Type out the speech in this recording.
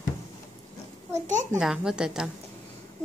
Вот это? Да, вот это.